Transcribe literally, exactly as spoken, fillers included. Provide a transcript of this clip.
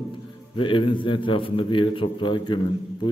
Ve evinizin etrafında bir yere toprağa gömün. Bu